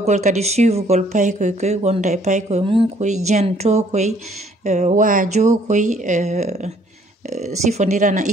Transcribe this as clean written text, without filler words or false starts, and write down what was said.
Gol kadi suivugol paykoy koy, wonda e paykoy mun koy, jentoo koy, waajoo koy, sifondirana.